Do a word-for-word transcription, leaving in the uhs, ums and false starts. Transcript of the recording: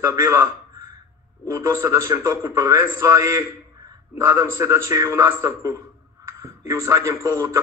Bila u dosadašnjem toku prvenstva i nadam se da će i u nastavku i u zadnjem kolu.